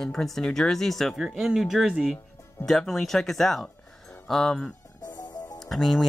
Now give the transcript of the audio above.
In Princeton, New Jersey. So if you're in New Jersey, definitely check us out. I mean, we